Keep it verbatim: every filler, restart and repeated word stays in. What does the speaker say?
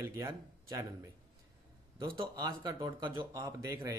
ज्ञान चैनल में। दोस्तों, आज का टोटका जो आप देख रहे।